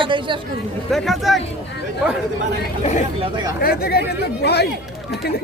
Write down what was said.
দেখা যাক, এইদিকে কিন্তু ভাই।